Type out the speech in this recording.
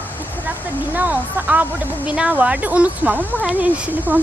Bir tarafta bina olsa, aa burada bu bina vardı unutmam ama her yeşillik.